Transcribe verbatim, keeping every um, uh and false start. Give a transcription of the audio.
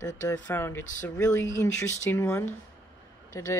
that I found. It's a really interesting one that I